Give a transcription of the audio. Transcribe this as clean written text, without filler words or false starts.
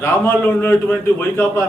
గ్రామాల్లో ఉన్నటువంటి వైకాపా